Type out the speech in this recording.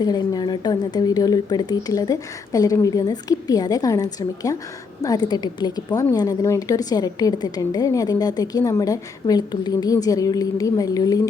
തന്നെയാണ് കേട്ടോ ഇന്നത്തെ വീഡിയോയിൽ ഉൾപ്പെടുത്തിയിട്ടുള്ളത്. എല്ലാവരും വീഡിയോ ഒന്ന് സ്കിപ്പ് ചെയ്യാതെ കാണാൻ ശ്രമിക്കുക. ആദ്യത്തെ ടിപ്പിലേക്ക് പോകാം. ഞാനതിന് വേണ്ടിയിട്ട് ഒരു ചിരട്ട എടുത്തിട്ടുണ്ട്. ഇനി അതിന്റെ അകത്തേക്ക് നമ്മുടെ വെളുത്തുള്ളിന്റെയും ചെറിയുള്ളിന്റെയും വല്യുള്ളിന്റെയും.